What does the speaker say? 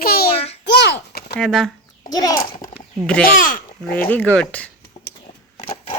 ഏതാ? Grey. Very good.